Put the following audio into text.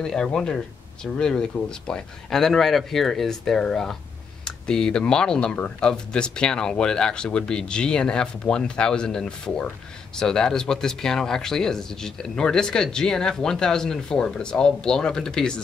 I wonder, it's a really, really cool display. And then right up here is their the model number of this piano, what it actually would be, GNF 1004. So that is what this piano actually is. It's a Nordiska GNF 1004, but it's all blown up into pieces.